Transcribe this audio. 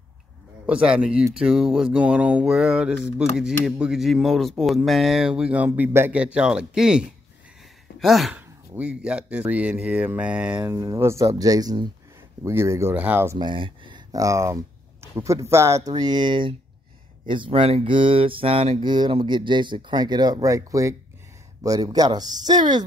What's happening, YouTube? What's going on, world? This is Boogie G at Boogie G Motorsports, man. We gonna be back at y'all again. We got this three in here, man. What's up, Jason? We get ready to go to the house, man. We put the 5.3 in. It's running good, sounding good. I'm gonna get Jason to crank it up right quick. But it got a serious